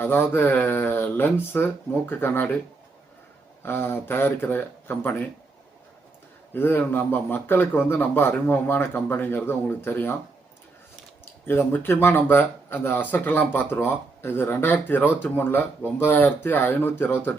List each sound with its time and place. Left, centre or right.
0.0 s a man's voice: left
3.6 s a man's voice: left
6.5 s a man's voice: left
11.4 s a man's voice: left